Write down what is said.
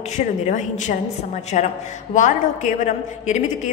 పరీక్షలు నిర్వహించారని సమాచారం. వారిలో కేవలం 8